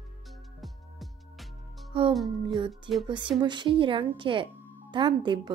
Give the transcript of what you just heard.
Oh mio Dio, possiamo scegliere anche tante.